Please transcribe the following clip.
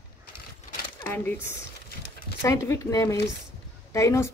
And its scientific name is Tinospora.